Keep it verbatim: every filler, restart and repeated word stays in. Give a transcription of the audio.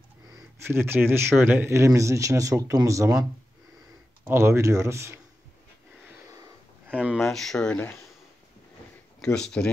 Filtreyi de şöyle elimizi içine soktuğumuz zaman alabiliyoruz. Hemen şöyle göstereyim.